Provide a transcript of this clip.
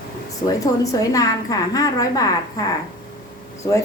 สวยทนสวยนานค่ะ500 บาทค่ะ สวย